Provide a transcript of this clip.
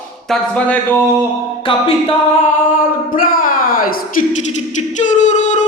Tak zwanego Kapitan Price. Ciu, ciu, ciu, ciu, ciu, ciurururu.